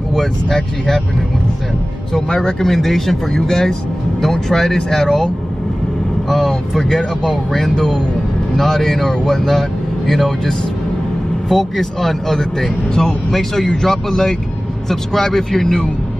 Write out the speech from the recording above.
What's actually happening with that. So my recommendation for you guys, don't try this at all. Forget about randonauting or whatnot. You know, just focus on other things. So make sure you drop a like, subscribe if you're new.